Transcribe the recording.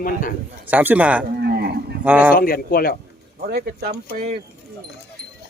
มันหา 35 2 เดือนกว่าแล้ว เขาได้กระจำไป